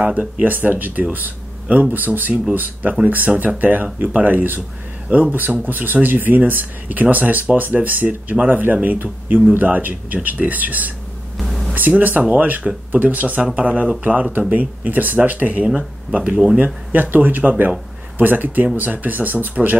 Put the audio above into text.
E a cidade de Deus. Ambos são símbolos da conexão entre a terra e o paraíso. Ambos são construções divinas e que nossa resposta deve ser de maravilhamento e humildade diante destes. Seguindo esta lógica, podemos traçar um paralelo claro também entre a cidade terrena, Babilônia, e a Torre de Babel, pois aqui temos a representação dos projetos.